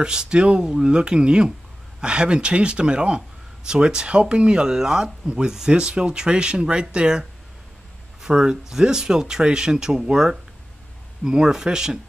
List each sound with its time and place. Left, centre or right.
0.0 s speech: centre